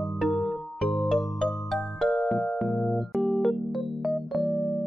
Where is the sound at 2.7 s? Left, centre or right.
Left.